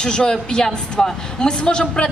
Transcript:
Чужое пьянство. Мы сможем.